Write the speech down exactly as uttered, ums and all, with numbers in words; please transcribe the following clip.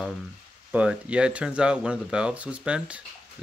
Um, but yeah, it turns out one of the valves was bent.